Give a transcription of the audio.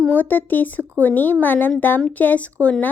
మూత తీసుకుని మనం దమ్ చేసుకున్న.